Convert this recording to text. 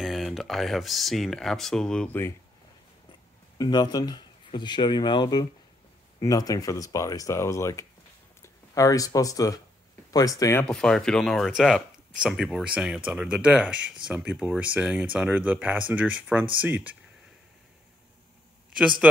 And I have seen absolutely nothing for the Chevy Malibu. Nothing for this Bodystyle. I was like, how are you supposed to place the amplifier if you don't know where it's at? Some people were saying it's under the dash. Some people were saying it's under the passenger's front seat. Just